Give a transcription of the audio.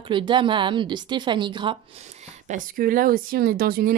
D'Amaham de Stéphanie Gras, parce que là aussi on est dans une